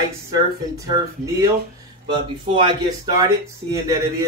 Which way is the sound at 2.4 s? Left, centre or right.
Centre.